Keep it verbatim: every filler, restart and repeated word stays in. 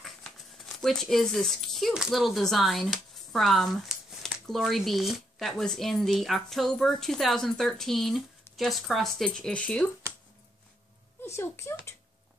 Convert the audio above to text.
Which is this cute little design from Glory B that was in the October two thousand thirteen Just Cross Stitch issue. He's so cute.